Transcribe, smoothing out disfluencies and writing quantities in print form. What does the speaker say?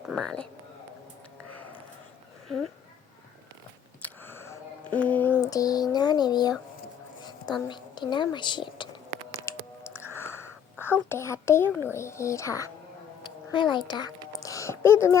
မှာလဲဟမ်ဒီနားနေပြီးတော့သွားမယ်ဒီနားမှာရှိတယ်ဟုတ်တယ်ဟာတရုတ်လိုရေးထားမိုက်လိုက်တာပြီးသူများ။